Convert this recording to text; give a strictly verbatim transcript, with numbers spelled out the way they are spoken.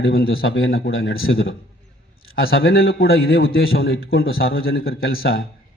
ಒಂದು ಸಭೆಯನ್ನು ಕೂಡ ನಡೆಸಿದರು. ಆ ಸಭೆಯಲ್ಲೂ ಕೂಡ ಇದೇ ಉದ್ದೇಶವನ್ನು ಇಟ್ಕೊಂಡು ಸಾರ್ವಜನಿಕರ ಕೆಲಸ.